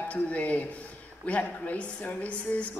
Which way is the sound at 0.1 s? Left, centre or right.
Left.